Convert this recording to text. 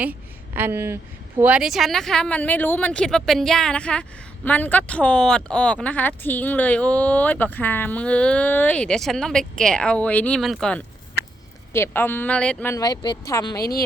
อันผัวดิฉันนะคะ มันไม่รู้มันคิดว่าเป็นหญ้านะคะ มันก็ถอดออกนะคะ ทิ้งเลยโอ้ยบักฮามึงเอ้ยเดี๋ยวฉันต้องไปแกะเอาไอ้นี่มันก่อน เก็บเอาเมล็ดมันไว้ไปทำไอ้นี่